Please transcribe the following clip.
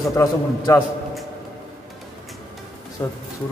1749 से शुरू।